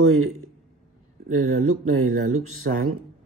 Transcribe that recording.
Đây là lúc này là lúc sáng.